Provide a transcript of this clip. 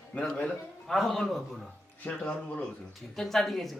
मिनाज भाईला. हा, बोलवा बोलवा. शर्ट घालून बोलव. त्यांचं आधी घ्यायचं.